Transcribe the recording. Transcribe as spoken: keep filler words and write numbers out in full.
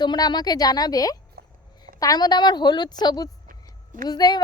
তোমরা আমাকে জানাবে। তার মধ্যে আমার হলুদ সবুজ বুঝতেই।